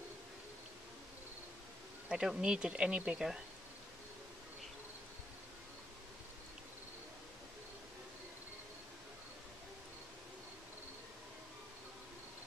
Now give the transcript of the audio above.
I don't need it any bigger.